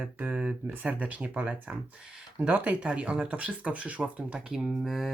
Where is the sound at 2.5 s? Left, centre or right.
Right.